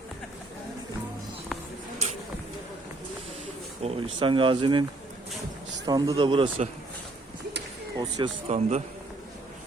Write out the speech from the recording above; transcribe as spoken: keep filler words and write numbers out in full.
O İhsan Gazi'nin standı da burası. Tosya standı.